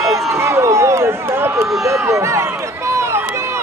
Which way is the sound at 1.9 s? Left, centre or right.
Right.